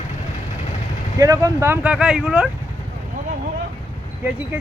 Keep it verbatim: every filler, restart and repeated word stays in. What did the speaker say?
কিরকম দাম কাকা এইগুলোর? কেজি? কেজি।